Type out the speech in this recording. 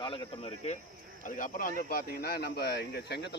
காலகட்டம் இருக்குது. அதுக்கப்புறம் வந்து பார்த்தீங்கன்னா நம்ம இங்கே செங்கத்தில்.